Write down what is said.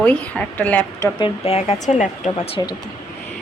ওই একটা ল্যাপটপের ব্যাগ আছে, ল্যাপটপ আছে এটাতে।